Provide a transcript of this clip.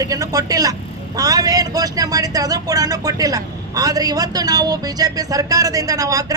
ಕೊಟ್ಟಿಲ್ಲ. ತಾವೇನ್ ಘೋಷಣೆ ಮಾಡಿದ್ರೆ ಅದು ಕೂಡ ಕೊಟ್ಟಿಲ್ಲ. ಆದ್ರೆ ಇವತ್ತು ನಾವು ಬಿಜೆಪಿ ಸರ್ಕಾರದಿಂದ ನಾವು ಆಗ್ರಹ.